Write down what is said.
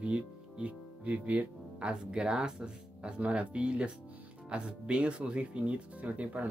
Vir e viver as graças, as maravilhas, as bênçãos infinitas que o Senhor tem para